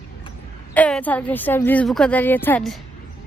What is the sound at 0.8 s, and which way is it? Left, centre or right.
A woman's voice, centre.